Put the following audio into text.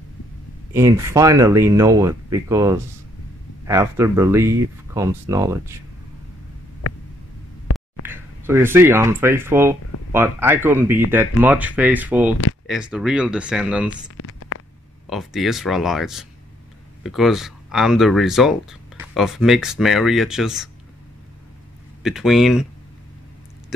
And finally know it, because after belief comes knowledge. So you see, I'm faithful, but I couldn't be that much faithful as the real descendants of the Israelites, because I'm the result of mixed marriages between